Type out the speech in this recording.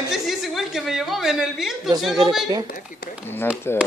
Sí, ese güey que me llevaba en el viento, ¿sí o no, baby? Not.